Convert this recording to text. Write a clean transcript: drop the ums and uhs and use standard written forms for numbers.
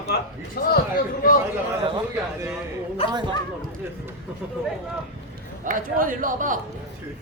괜찮아, 그냥 들어가. 맞아, 맞아. 안 돼. 아, 종원이 일로 와봐.